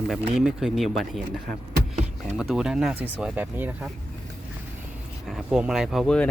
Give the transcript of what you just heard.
แบบนี้ไม่เคยมีอุบัติเหตุนะครับ แผงประตูด้านหน้าสวยๆแบบนี้นะครับ พวงมาลัย power.